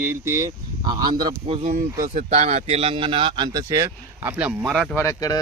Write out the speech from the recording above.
येईल ते आंध्रापासून तसेच तेलंगणा आणि तसेच आपल्या मराठवाड्याकडं.